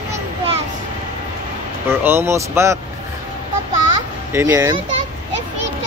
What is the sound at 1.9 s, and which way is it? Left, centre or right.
Speech, centre.